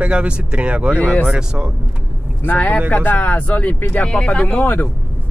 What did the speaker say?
Pegava esse trem, agora é só. Na época das Olimpíadas e a Copa do Mundo.